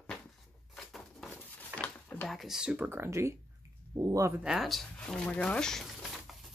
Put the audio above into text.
The back is super grungy. Love that. Oh my gosh.